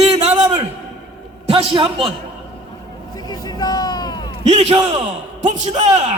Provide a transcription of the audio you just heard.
이 나라를 다시 한번 일으켜 봅시다.